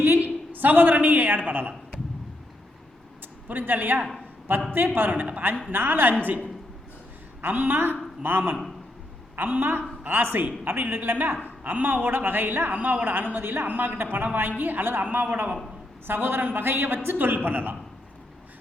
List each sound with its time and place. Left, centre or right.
0.2 s a man's voice: right
3.5 s a man's voice: right
7.4 s a man's voice: right
10.7 s a woman's voice: right
13.4 s a woman's voice: right
16.0 s a woman's voice: right